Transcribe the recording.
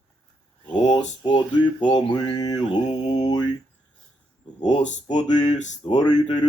Господи, помилуй. Господи, Створителю.